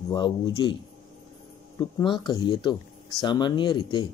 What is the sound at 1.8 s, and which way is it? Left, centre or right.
Speech, centre.